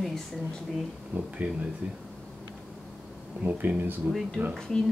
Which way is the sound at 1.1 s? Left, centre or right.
Right.